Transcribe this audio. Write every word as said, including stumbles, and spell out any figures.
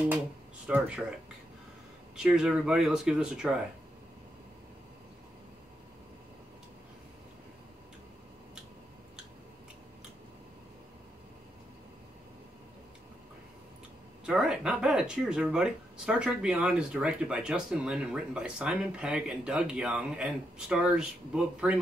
Star Trek. Cheers, everybody. Let's give this a try. It's all right, not bad. Cheers, everybody. Star Trek Beyond is directed by Justin Lin and written by Simon Pegg and Doug Young, and stars well, pretty